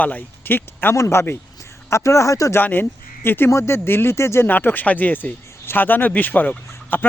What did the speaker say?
পালায়, ঠিক এমনভাবেই। আপনারা হয়তো জানেন, ইতিমধ্যে দিল্লিতে যে নাটক সাজিয়েছে, সাজানো বিস্ফোরক। আপনারা।